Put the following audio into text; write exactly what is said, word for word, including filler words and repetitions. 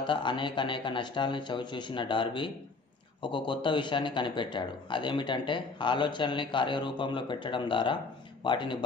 అనేకానేక నష్టాల్ని చవిచూసిన డార్బీ ఒక కొత్త విషయాన్ని కనిపెట్టాడు. అదేమిటంటే ఆలోచనల్ని కార్యరూపంలో పెట్టడం ద్వారా వాటిని.